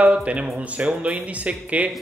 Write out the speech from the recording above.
Tenemos un segundo índice que